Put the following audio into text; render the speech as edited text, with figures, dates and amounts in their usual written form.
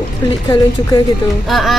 Beli galon juga gitu.